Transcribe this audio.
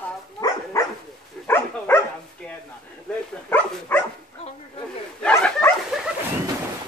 No, wait, I'm scared now. Let's.